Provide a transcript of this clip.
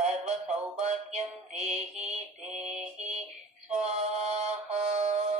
सर्वसौभाग्यं देहि देहि स्वाहा।